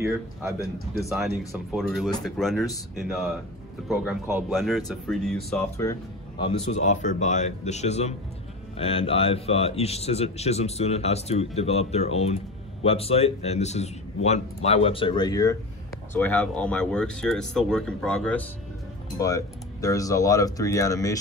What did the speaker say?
Here, I've been designing some photorealistic renders in the program called Blender. It's a free-to-use software. This was offered by the SHSM, and I've each SHSM student has to develop their own website, and this is my website right here. So I have all my works here. It's still work in progress, but there's a lot of 3D animation.